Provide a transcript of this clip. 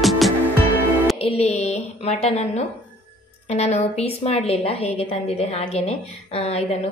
ಇಲ್ಲಿ ಮಟನನ್ನು ನಾನು ಪೀಸ್ ಮಾಡಲಿಲ್ಲ, ಹೇಗೆ ತಂದಿದೆ ಹಾಗೆಯೇ ಇದನ್ನು.